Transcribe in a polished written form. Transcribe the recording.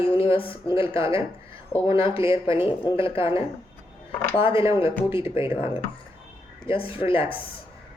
Universe உங்களுக்காக ஒவ்வொன்றா clear பண்ணி உங்களுக்கான பாதையில் உங்களை கூட்டிகிட்டு போயிடுவாங்க. Just relax.